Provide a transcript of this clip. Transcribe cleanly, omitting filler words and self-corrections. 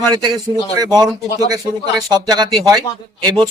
থেকে শুরু করে বহরমপুর থেকে শুরু করে সব জায়গাতেই হয়। এবছর।